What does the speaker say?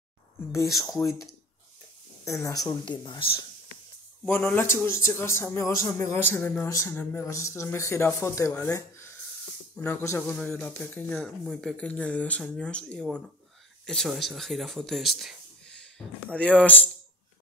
Biscuit en las últimas. Bueno, hola chicos y chicas, amigos, amigas, enemigos, enemigas. Este es mi jirafote, ¿vale? Una cosa cuando yo era pequeña, muy pequeña, de 2 años. Y bueno, eso es el jirafote este. Adiós.